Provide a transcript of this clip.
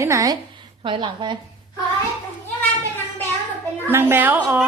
ไหน ถอยหลังไป เฮ้ยนี่มันเป็นนางแบวหนูเป็น นางแบ๊วอ๋อ